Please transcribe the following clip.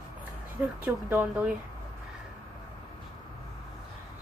Siete Dondoli.